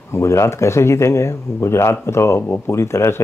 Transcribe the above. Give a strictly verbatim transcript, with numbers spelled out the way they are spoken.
गुजरात कैसे जीतेंगे? गुजरात में तो वो पूरी तरह से।